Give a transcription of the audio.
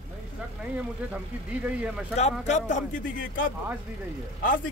नहीं, शक नहीं है, मुझे धमकी दी गई है। मैं शक कब धमकी दी गई? कब? आज दी गई है। आज।